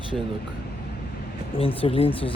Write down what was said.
Чинок. Лінцю.